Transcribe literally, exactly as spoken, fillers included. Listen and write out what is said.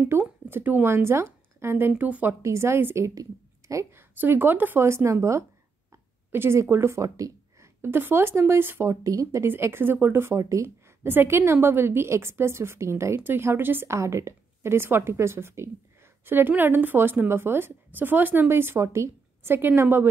Two, it's a two ones are, and then two forties are is eighty, right? So we got the first number, which is equal to forty. If the first number is forty, that is x is equal to forty, the second number will be x plus fifteen, right? So you have to just add it, that is forty plus fifteen. So let me write down the first number first. So first number is forty, second number will